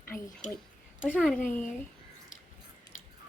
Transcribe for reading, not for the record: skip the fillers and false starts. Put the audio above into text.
ആയി പോയി. ഒരു സാധനം കഴിഞ്ഞാൽ.